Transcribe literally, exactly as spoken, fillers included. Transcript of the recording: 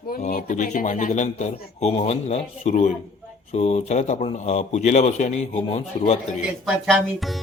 अ, पूजेची मांडणी झाल्यानंतर होम हवनला सुरू होईल. सो चला तर आपण अ, पूजेला बसूया आणि होम हवन सुरुवात करूया. स्पर्शामि.